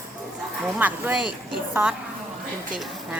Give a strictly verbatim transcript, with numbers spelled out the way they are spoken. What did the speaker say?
หมูหมักด้วยไอ้ซอสกิมจินะ